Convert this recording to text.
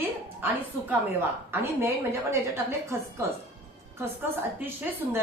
आणि सुकामेवा आणि मेन म्हणजे आपण याच्यात टाकले खसखस. खसखस अतिशय सुंदर.